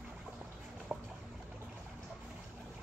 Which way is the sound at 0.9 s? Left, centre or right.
Centre.